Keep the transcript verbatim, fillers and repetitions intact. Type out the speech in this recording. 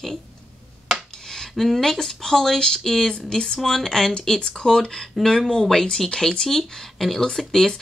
Okay. The next polish is this one, and it's called No More Waity Katie, and it looks like this.